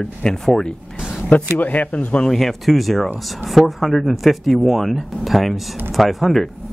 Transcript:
440. Let's see what happens when we have two zeros. 451 times 500.